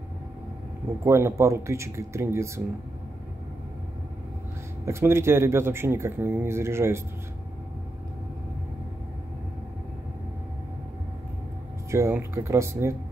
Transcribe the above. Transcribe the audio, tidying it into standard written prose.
Буквально пару тычек и трындец ему. Так, смотрите, я, ребят, вообще никак не заряжаюсь тут. Че, он тут как раз нет.